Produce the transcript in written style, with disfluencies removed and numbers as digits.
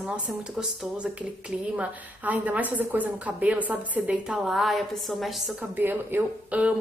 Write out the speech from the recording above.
Nossa, é muito gostoso aquele clima. Ah, ainda mais fazer coisa no cabelo, sabe? Que você deita lá e a pessoa mexe seu cabelo. Eu amo.